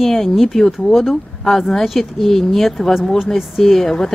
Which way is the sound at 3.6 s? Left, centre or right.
Centre.